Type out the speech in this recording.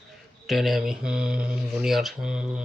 ট্রেনে আমি রুনিয়ার।